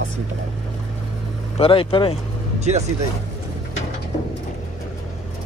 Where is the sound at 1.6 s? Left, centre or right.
Centre.